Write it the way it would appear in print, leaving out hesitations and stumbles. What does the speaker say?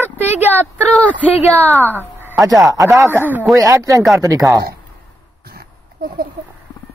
تھی ڳیا، ترو تھی ڳیا۔ اچھا، ادا کوئی ایکٹنگ کر تے ݙکھا۔